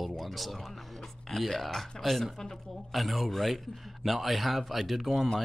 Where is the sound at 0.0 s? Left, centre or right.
Centre.